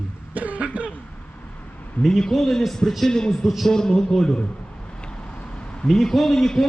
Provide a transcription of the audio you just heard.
Ми ніколи не спричинимось до чорного кольору. Ми ніколи ніколи.